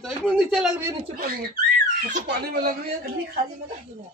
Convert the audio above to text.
एक मिनट, नीचे लग रही है, नीचे पानी में, नीचे पानी में लग रही है।